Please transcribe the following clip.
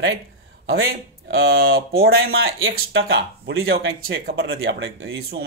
Right? હવે પહોળાઈમાં x ટકા, ભૂલી જાઓ, કંઈક છે, ખબર નથી આપણે એ શું.